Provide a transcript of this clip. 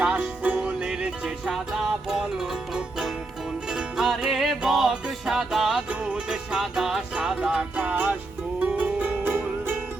কাশফুলের চেয়ে সাদা বলো তো কোন ফুল? আরে বক সাদা, দুধ সাদা, সাদা কাশ ফুল।